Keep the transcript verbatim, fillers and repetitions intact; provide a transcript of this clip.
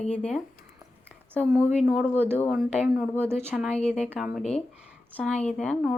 ಆಗಿದೆ. So movie ನೋಡ್ಬೋದು, one time ನೋಡ್ಬೋದು, ಚೆನ್ನಾಗಿದೆ, ಕಾಮಿಡಿ ಚೆನ್ನಾಗಿದೆ.